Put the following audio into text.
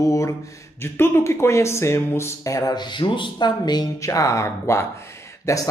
De tudo o que conhecemos era justamente a água. Desta